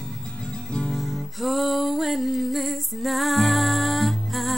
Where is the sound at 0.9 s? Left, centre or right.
Centre.